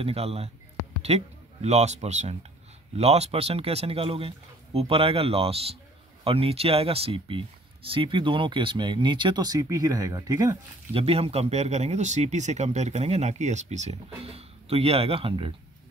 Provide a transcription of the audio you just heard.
निकालना है, ठीक। Loss percent, loss percent कैसे निकालोगे? ऊपर आएगा लॉस और नीचे आएगा सीपी। सीपी दोनों केस में आएगा, नीचे तो सीपी ही रहेगा, ठीक है ना। जब भी हम कंपेयर करेंगे तो सीपी से कंपेयर करेंगे, ना कि एसपी से। तो ये आएगा 100।